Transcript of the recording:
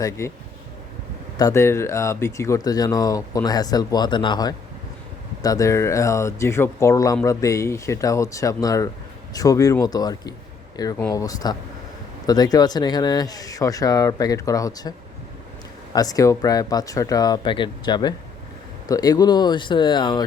থাকি। তাদের বিক্রি করতে যেন কোনো হ্যাসেল পোহাতে না হয়। তাদের যেসব করলা আমরা দেই সেটা হচ্ছে আপনার ছবির মতো আর কি, এরকম অবস্থা। তো দেখতে পাচ্ছেন এখানে শসার প্যাকেট করা হচ্ছে। আজকেও প্রায় 5-6টা প্যাকেট যাবে। তো এগুলো হচ্ছে।